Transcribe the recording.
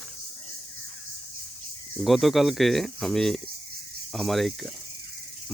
গতকালকে আমি আমার এক।